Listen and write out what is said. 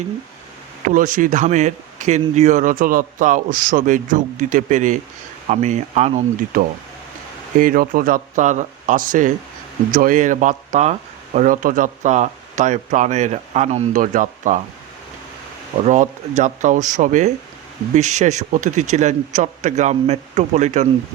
তুলসী ধামের কেন্দ্রীয় রথযাত্রা উৎসবে যোগ দিতে পেরে আমি আনন্দিত। এই রথযাত্রার আছে জয়ের বার্তা, রথযাত্রা তাই প্রাণের আনন্দ যাত্রা। রথযাত্রা উৎসবে বিশেষ অতিথি ছিলেন চট্টগ্রাম মেট্রোপলিটন।